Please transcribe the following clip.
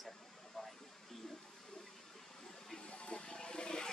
Y 2.